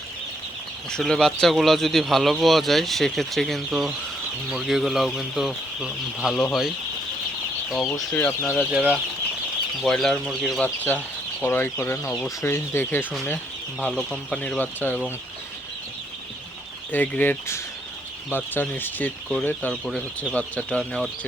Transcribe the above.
আসলে বাচ্চাগুলো যদি ভালো পাওয়া যায় সেক্ষেত্রে কিন্তু মুরগিগুলোও কিন্তু ভালো হয়। তো অবশ্যই আপনারা যারা ব্রয়লার মুরগির বাচ্চা ক্রয় করেন অবশ্যই দেখে শুনে ভালো কোম্পানির বাচ্চা এবং এ গ্রেড বাচ্চা নিশ্চিত করে তারপরে হচ্ছে বাচ্চাটা নেওয়ার।